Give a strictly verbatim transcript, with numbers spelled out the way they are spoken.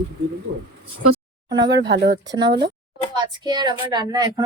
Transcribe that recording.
এখন আবার ভালো হচ্ছে না বলো। তো আজকে আর আমার রান্না এখন।